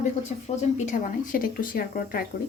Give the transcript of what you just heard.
হচ্ছে ফ্রোজেন পিঠা বানাই সেটা একটু শেয়ার করার ট্রাই করি।